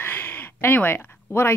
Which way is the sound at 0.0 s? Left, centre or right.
Left.